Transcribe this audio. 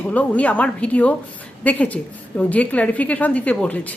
হলো উনি আমার ভিডিও দেখেছে এবং যে ক্ল্যারিফিকেশন দিতে বলেছে।